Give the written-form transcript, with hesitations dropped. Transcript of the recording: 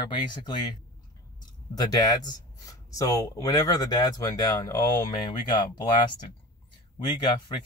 Basically the dads. So whenever the dads went down, oh man, we got blasted. We got freaking.